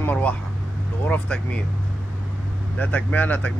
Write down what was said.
مروحة لغرف تجميد. ده تجميعنا تجميع.